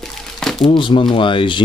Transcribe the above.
Os manuais de